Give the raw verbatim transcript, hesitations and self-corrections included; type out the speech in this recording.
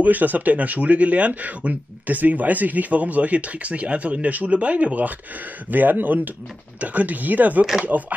Das habt ihr in der Schule gelernt und deswegen weiß ich nicht, warum solche Tricks nicht einfach in der Schule beigebracht werden, und da könnte jeder wirklich auf